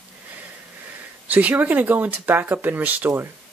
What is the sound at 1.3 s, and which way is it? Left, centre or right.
Speech, right.